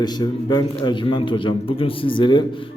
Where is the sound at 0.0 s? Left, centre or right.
Centre.